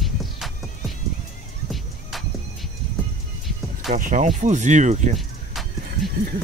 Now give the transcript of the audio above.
Esse caixão é um fusível aqui.